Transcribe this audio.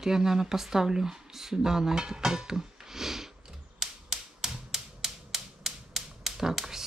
Я, наверное, поставлю сюда, на эту плиту. Так,